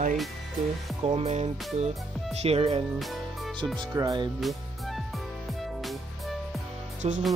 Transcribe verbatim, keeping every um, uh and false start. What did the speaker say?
Like, comment, share, and subscribe. Susunod.